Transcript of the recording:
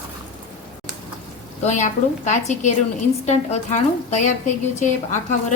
તો અહીં આપણું કાચી કેરીનું ઇન્સ્ટન્ટ અથાણું તૈયાર થઈ ગયું છે. આખા વર્ષ.